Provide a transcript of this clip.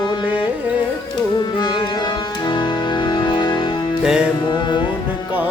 তোলে তোলে তেমন।